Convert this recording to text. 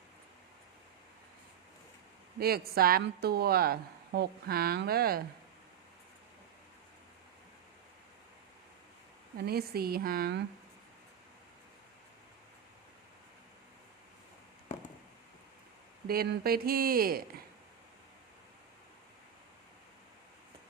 เลขสามตัวหกหางเด้อ อันนี้สี่หาง เด่นไปที่